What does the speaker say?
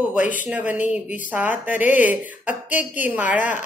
વૈષ્ણવની વિસાત રે, અક્કે કી માળા.